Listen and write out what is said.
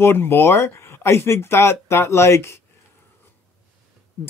One more. I think that like.